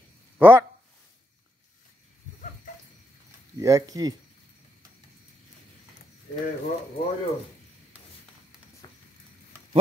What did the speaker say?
Bora! E aqui? É, vou.